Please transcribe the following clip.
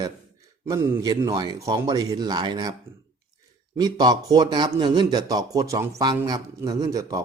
มันเห็นหน่อยของบ่ได้เห็นหลายนะครับ มีตอกโคดนะครับ เนื้อเงินจะตอกโคดสองฝั่งนะครับ เนื้อเงินจะตอก